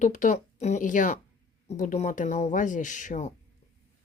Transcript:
Тобто я буду мати на увазі, що